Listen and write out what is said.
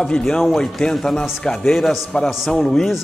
Pavilhão 80 nas cadeiras para São Luís.